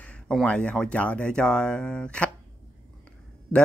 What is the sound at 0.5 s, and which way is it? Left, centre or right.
A man's voice, centre.